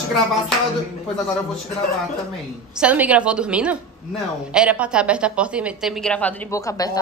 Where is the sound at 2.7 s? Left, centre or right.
Centre.